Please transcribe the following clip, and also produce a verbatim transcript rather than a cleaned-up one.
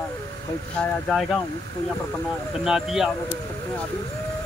बैठाया जाएगा उसको यहाँ पर बना बना दिया, वो देख सकते हैं अभी।